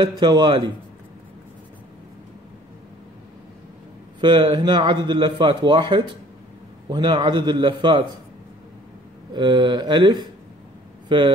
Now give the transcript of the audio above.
التوالي. فهنا عدد اللفات 1، وهنا عدد اللفات 1000.